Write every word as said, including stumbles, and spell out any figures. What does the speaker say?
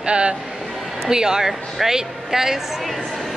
Uh, we are, right, guys?